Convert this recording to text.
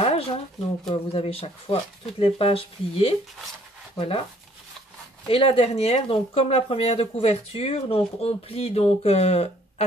Hein. Donc vous avez chaque fois toutes les pages pliées. Voilà. Et la dernière, donc comme la première de couverture, donc on plie donc à